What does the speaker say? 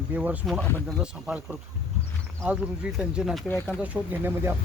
बेवारस म्हणून आपण त्यांचा सांभाळ करतो. आज रोजी त्यांच्या नातेवाईकांचा शोध घेण्यामध्ये.